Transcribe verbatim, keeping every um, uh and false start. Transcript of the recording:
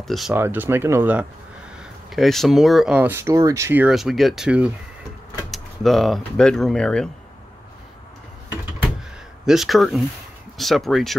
This side, just make a note of that. Okay, some more uh, storage here as we get to the bedroom area. This curtain separates your